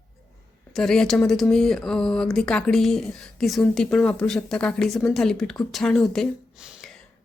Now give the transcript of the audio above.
तर याच्यामध्ये तुम्ही अगदी काकडी किसून ती पण वापरू शकता. काकडीचं पण थालीपीठ खूप छान होते.